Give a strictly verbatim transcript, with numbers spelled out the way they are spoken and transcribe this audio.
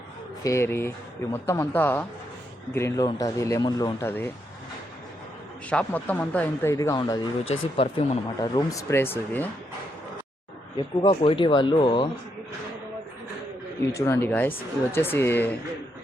ఫేరీ, ఇవి మొత్తం అంతా గ్రీన్లో ఉంటుంది, లెమన్లో ఉంటుంది. షాప్ మొత్తం అంతా ఇంత ఇదిగా ఉండదు. ఇవి వచ్చేసి పర్ఫ్యూమ్ అనమాట, రూమ్ స్ప్రేస్ ఇవి. ఎక్కువగా కువైటీ వాళ్ళు ఇవి చూడండి గాయస్, ఇవి వచ్చేసి.